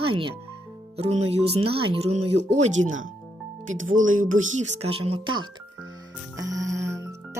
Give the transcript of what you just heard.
Руною знань, руною Одіна, під волею богів, скажімо так.